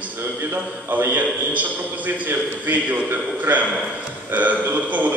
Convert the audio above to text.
Після обіду, але є інша пропозиція виділити окремо додатково.